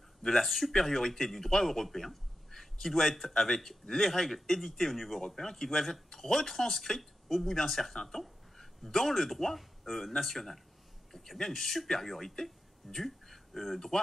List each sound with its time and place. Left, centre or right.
0.2 s a man's voice: centre
0.7 s a man's voice: centre
5.2 s speech: centre
12.4 s a sound: centre
13.7 s speech: centre